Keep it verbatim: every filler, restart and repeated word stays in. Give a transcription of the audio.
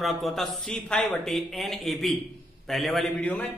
प्राप्त हुआ था सी फाइव बटे N A B. पहले वाले वीडियो में।